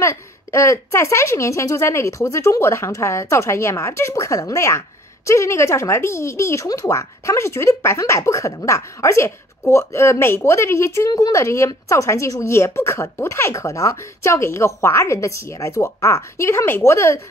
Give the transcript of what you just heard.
们在30年前就在那里投资中国的航船造船业吗？这是不可能的呀！这是那个叫什么利益冲突啊？他们是绝对100%不可能的。而且美国的这些军工的这些造船技术也不太可能交给一个华人的企业来做啊，因为他美国的。